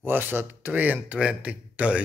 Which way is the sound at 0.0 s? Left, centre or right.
Right.